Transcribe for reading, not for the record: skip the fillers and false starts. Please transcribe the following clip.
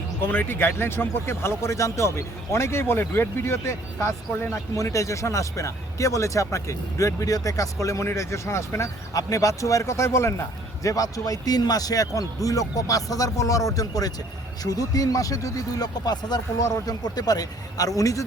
Community guideline সম্পর্কে ভালো করে জানতে হবে। অনেকেই বলে ডুয়েট ভিডিওতে কাজ করলে নাকি মনিটাইজেশন আসবে না। কে বলেছে আপনাকে ডুয়েট ভিডিওতে কাজ করলে মনিটাইজেশন আসবে না? আপনি বাচ্চু ভাইয়ের কথাই বলেন না, যে বাচ্চু ভাই 3 মাসে এখন 2,05,000 ফলোয়ার অর্জন করেছে। শুধু 3 মাসে যদি 2,05,000 ফলোয়ার অর্জন করতে পারে, আর উনি যদি